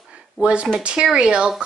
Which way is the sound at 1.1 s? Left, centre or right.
Centre.